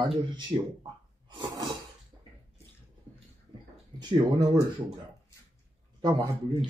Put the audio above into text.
完就是汽油啊，汽油那味儿受不了，但我还不晕。